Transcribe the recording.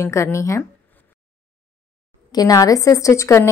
करनी है। किनारे से स्टिच करने।